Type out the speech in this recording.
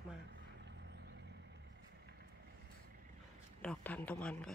มาก ดอกทานตะวันก็